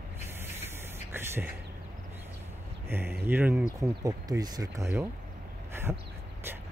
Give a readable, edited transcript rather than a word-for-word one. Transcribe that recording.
글쎄, 예, 이런 공법도 있을까요?